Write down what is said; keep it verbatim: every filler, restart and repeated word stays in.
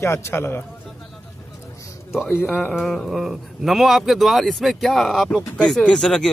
क्या अच्छा लगा। तो नमो आपके द्वार, इसमें क्या आप लोग कैसे किस तरह की?